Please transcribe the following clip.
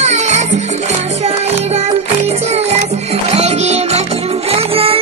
Yaşayıram bir yaz, həqiqətim gözəl.